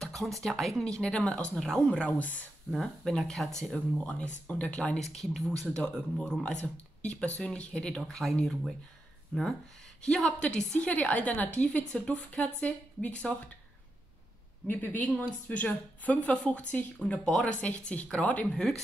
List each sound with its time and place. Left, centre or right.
0.0 s speech: centre
1.9 s a woman's voice: left
2.7 s speech: centre; by 4.9 s left
4.9 s speech: centre
10.0 s a woman's voice: centre
14.7 s a woman's voice: left; by 17.6 s centre
17.6 s a woman's voice: left
18.5 s speech: centre